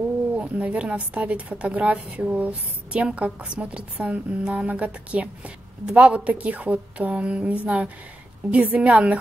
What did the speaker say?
Наверное, вставить фотографию с тем, как смотрится на ноготке. Два вот таких вот, не знаю, безымянных.